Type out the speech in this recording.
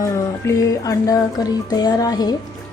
आपली अंडा करी तयार आहे.